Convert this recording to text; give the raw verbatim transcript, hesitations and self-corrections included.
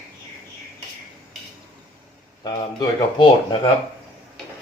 ตามด้วยข้าวโพดนะครับ